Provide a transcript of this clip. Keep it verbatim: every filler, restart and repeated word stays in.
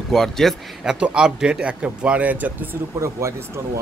Gorgeous, এত update, একেবারে জারদৌসির উপরে হোয়াইট স্টোন।